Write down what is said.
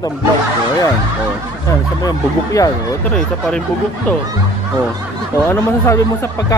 Ng vlog ko, ayan. Oh, ayan, isa pa yan, bugok yan. Oh, ito rin, isa pa rin bugok to. Oh, ano masasabi mo sa pagka